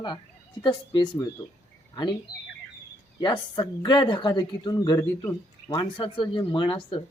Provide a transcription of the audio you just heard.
तिथं स्पेस मिळतो आणि या सगळ्या धकाधकीतून, गर्दीतून माणसाचं जे मन असतं.